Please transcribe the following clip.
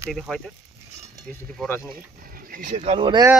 যদি হয়তো বেশ যদি বড় আছে নাকি? কিসে কালো রে?